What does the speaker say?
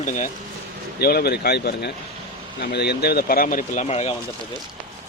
எவ்வளோ பெரிய காய் பாருங்கள். நம்ம இதை எந்த வித பராமரிப்பு இல்லாமல் அழகாக வந்துட்டுருக்கு.